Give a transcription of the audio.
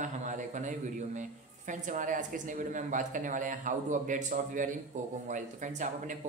हमारे एक नई वीडियो में। फ्रेंड्स, हमारे आज के इस नई वीडियो में हम बात करने वाले हैं how to update software in Poco mobile. तो फ्रेंड्स, आप अपने